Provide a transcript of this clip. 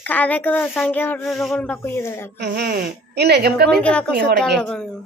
ᱟᱫᱷᱮᱠ ᱠᱚᱫᱚ ᱥᱟᱸᱜᱮ ᱦᱚᱲ ᱨᱮ ᱞᱚᱜᱚᱱ ᱵᱟᱠᱚ ᱤᱭᱟᱹ ᱫᱟᱲᱮᱭᱟᱜᱼᱟ᱾ ᱤᱱᱟᱹ ᱜᱮᱢ ᱠᱟᱹᱢᱤ ᱞᱚᱜᱚᱱ ᱜᱮ ᱵᱟᱠᱚ ᱢᱤᱫ ᱦᱚᱲ ᱜᱮ᱾ ᱞᱚᱜᱚᱱ ᱜᱮ᱾